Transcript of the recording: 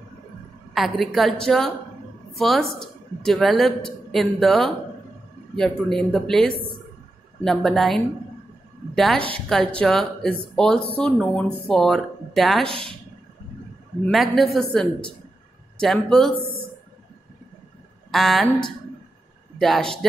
Agriculture first developed in the, you have to name the place. Number 9, dash culture is also known for dash magnificent temples and dash.